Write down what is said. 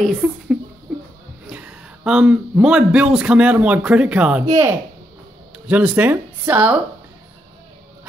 This. My bills come out of my credit card. Yeah. Do you understand? So?